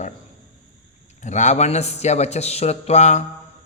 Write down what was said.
రావణస్య వచశ్రుత్వా.